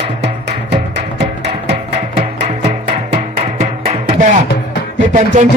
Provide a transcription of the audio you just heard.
ही पंचांची.